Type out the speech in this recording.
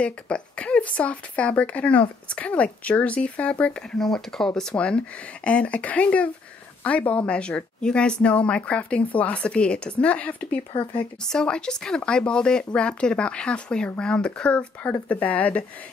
Thick but kind of soft fabric. I don't know if it's kind of like jersey fabric. I don't know what to call this one. And I kind of eyeball measured. You guys know my crafting philosophy. It does not have to be perfect. So I just kind of eyeballed it, wrapped it about halfway around the curved part of the bed.